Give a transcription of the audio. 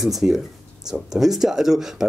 Zwiebeln. So, da wisst ihr also, bei